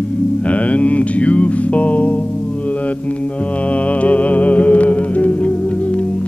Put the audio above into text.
And you fall at night.